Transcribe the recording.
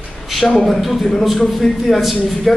Usciamo battuti ma non sconfitti ha il significato.